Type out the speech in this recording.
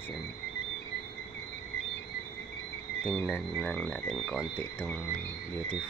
Tingnan lang natin konti itong beautiful.